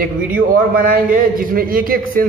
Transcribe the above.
एक वीडियो और बनाएंगे जिसमें एक एक।